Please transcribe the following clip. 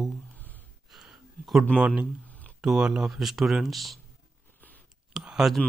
Good morning to all of students. आज।